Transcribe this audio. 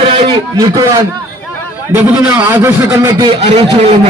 നിൽക്കുവാൻ നബിദിന ആഘോഷ കമ്മിറ്റി അറിയിച്ചുകൊള്ളുന്നു.